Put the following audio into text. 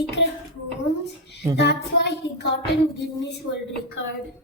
Secret rooms. That's why he got in Guinness World Record.